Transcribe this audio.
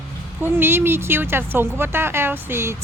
พรุ่งนี้มีคิวจัดส่งคูโบต้า L4